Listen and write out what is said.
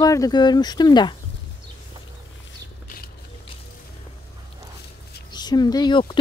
Vardı, görmüştüm de. Şimdi yok.